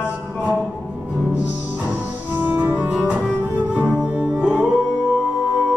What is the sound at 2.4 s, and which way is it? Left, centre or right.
Music, right.